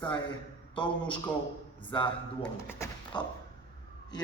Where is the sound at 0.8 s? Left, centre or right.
Left.